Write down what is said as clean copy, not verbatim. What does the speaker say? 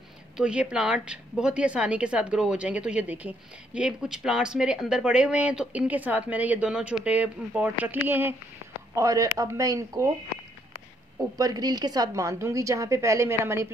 तो ये प्लांट बहुत ही आसानी के साथ ग्रो हो जाएंगे। तो ये देखें, ये कुछ प्लांट्स मेरे अंदर पड़े हुए हैं, तो इनके साथ मैंने ये दोनों छोटे पॉट रख लिए हैं और अब मैं इनको ऊपर ग्रिल के साथ बांध दूंगी जहाँ पे पहले मेरा मनी।